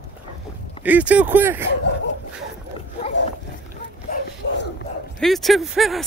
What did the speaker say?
He's too quick. He's too fast.